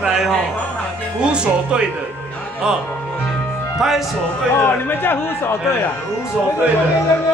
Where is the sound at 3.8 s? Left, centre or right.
Centre.